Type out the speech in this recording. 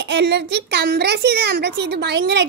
Energy compress ചെയ്ത് compress ചെയ്ത് ഭയങ്കരമായിട്ട്.